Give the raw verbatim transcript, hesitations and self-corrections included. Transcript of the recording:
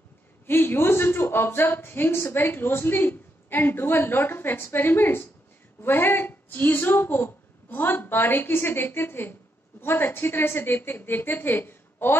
He used to observe things very closely and do a lot of experiments. वह चीजों को बहुत बारीकी से देखते थे, बहुत अच्छी तरह से देखते देखते थे। और।